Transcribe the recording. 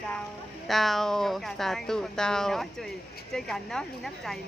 เจ้า เจ้า สาธุเจ้า เนาะ จ้วยกั๋นเนาะ มีน้ำใจ๋